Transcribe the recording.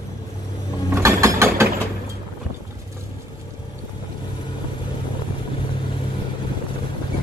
(no speech)